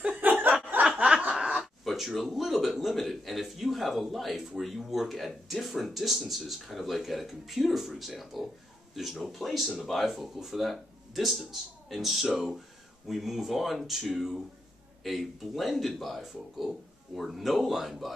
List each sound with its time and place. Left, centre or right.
0.2 s chuckle: right
1.9 s speech: centre